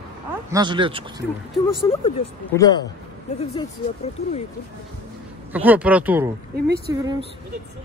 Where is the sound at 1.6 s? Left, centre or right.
Centre.